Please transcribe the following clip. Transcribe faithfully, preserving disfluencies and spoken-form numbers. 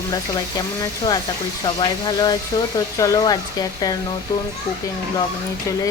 তোমরা সবাই কেমন আছো? আশা করি সবাই ভালো আছো। তো চলো, আজকে একটা নতুন কুকিং ব্লগ নিয়ে চলে।